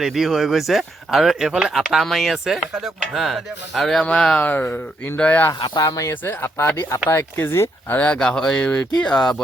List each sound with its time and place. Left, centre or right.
0.0 s speech: centre
4.0 s speech: centre
5.5 s speech: left
5.8 s speech: left
7.9 s speech: left
8.2 s speech: centre
9.1 s speech: centre